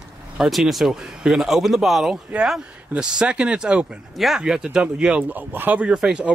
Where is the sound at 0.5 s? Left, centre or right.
Centre.